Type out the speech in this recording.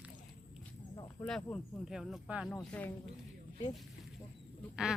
เลาะผู้แรกพุ่นพุ่นแถวป้าน้องแซง อ่า